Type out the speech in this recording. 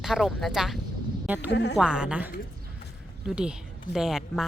ถล่มนะจ๊ะเนี่ยทุ่มกว่านะ ดูดิ แดดมา